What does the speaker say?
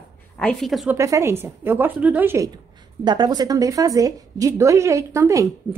Aí fica a sua preferência. Eu gosto dos dois jeitos. Dá pra você também fazer de dois jeitos também.